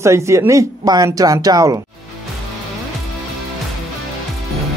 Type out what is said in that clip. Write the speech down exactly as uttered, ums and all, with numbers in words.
សេងសៀកនេះបានច្រានចោល។